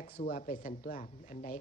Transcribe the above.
กซั่วไปซั้นตั่ว อันใด